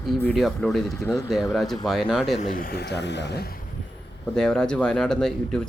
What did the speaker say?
ഈ video upload ചെയ്തിരിക്കുന്നത് ദേവരാജ് വയനാട് എന്ന യൂട്യൂബ് ചാനലിലാണ്. അപ്പോൾ ദേവരാജ് വയനാട് എന്ന യൂട്യൂബ്